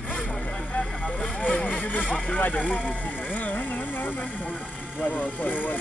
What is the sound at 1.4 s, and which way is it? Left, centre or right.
Vehicle, left.